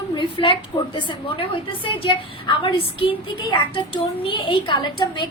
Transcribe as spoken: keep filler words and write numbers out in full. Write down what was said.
Reflect করতেছে, মনে হইতেছে যে আমার স্কিন থেকেই একটা টোন নিয়ে এই কালারটা মেক।